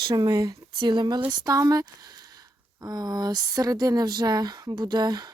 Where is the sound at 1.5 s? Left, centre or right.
Right.